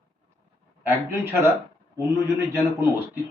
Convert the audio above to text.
একজন ছাড়া অন্যজনের যেন কোনো অস্তিত্ব।